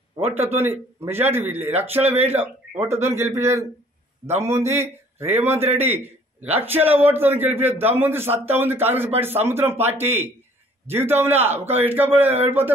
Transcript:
ఓట్లతోని majority, లక్షల వేల ఓట్లతో గెలిపించే దమ్ముంది. రేవంత్ రెడ్డి లక్షల ఓట్లతో గెలిపించే దమ్ముంది, సత్తా ఉంది. కాంగ్రెస్ పార్టీ సముద్రం పార్టీ. జీవితంలో ఒక ఇటుక వెళ్ళిపోతే.